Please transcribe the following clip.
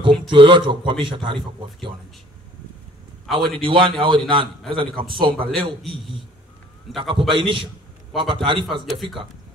Mtu yoyote wa kukwamisha taarifa kuwafikia wananchi, awe ni diwani awe ni nani, naweza nikamsomba leo hii hii nitakapobainisha kwamba taarifa hazijafika.